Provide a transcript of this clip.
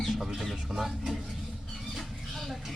সবই কিন্তু সোনা।